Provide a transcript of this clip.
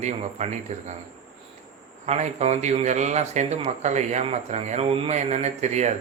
இவங்க பண்ணிகிட்டு இருக்காங்க. ஆனால் இப்போ வந்து இவங்க எல்லாம் சேர்ந்து மக்களை ஏமாத்துறாங்க. ஏன்னா உண்மை என்னன்னே தெரியாது.